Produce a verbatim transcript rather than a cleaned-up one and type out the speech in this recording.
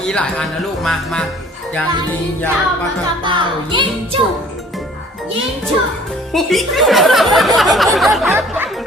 มีหลายอันนะลูกมามายังยิงยาวปากกระเป้ายิงฉุบ ยิงฉุบ อุ๊ย